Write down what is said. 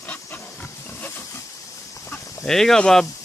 There you go, Bub.